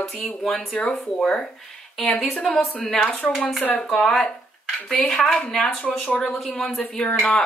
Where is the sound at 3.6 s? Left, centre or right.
Left.